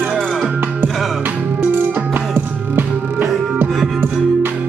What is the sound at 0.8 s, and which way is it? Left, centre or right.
Music, centre.